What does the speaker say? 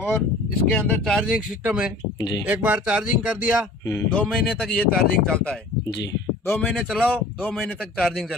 और इसके अंदर चार्जिंग सिस्टम है। जी। एक बार चार्जिंग कर दिया, 2 महीने तक ये चार्जिंग चलता है। जी। 2 महीने चलाओ, 2 महीने तक चार्जिंग।